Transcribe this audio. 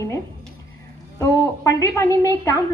में। तो पंडरीपानी में एक कैंप।